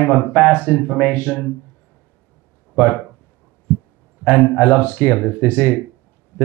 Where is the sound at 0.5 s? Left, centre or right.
Left.